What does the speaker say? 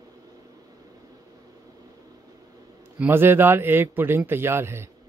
मज़ेदार egg pudding तैयार है।